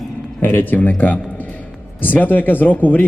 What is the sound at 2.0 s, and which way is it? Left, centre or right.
Speech, left.